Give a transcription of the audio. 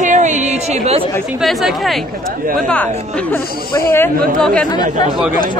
Here are YouTubers, but it's okay. We're back. We're here, we're vlogging. We're vlogging.